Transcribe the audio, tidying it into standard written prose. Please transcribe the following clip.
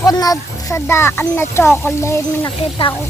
Ko na sa daan na chocolate, may nakita ko.